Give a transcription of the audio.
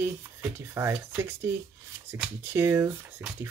55, 60, 62, 64.